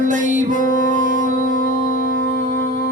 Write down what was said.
போல்.